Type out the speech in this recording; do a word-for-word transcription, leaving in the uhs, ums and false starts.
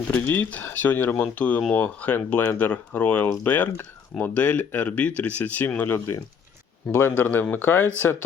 Привіт! Сьогодні ремонтуємо Hand Blender Royal Berg модель R B тридцять сім нуль один. Блендер не вмикається.